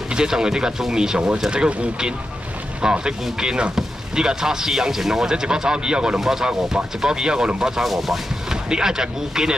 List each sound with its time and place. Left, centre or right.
0.1 s speech: centre
7.8 s speech: centre
8.5 s speech: centre